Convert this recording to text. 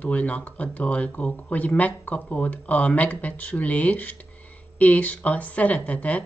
A dolgok, hogy megkapod a megbecsülést és a szeretetet.